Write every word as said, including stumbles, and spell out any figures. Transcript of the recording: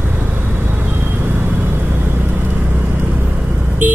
(no speech)